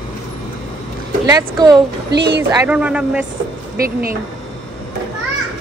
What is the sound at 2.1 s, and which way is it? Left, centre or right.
Speech, right.